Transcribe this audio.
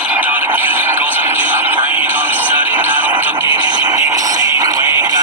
All the chemicals up in my brain. All of a sudden, I don't look at anything the same way.